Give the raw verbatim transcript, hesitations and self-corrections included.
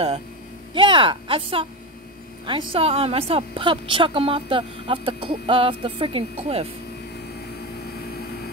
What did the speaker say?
Yeah, I saw, I saw, um, I saw Pup chuck him off the, off the, off the freaking cliff.